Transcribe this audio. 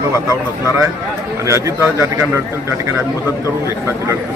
वातावरण असणार आहे आणि अजितदादा ज्या ठिकाणी लढतील त्या ठिकाणी आम्ही मदत करू, एकनाथजी लढतील.